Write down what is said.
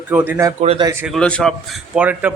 অধিনায়ক করে দেয়, সেগুলো সব পরেরটা।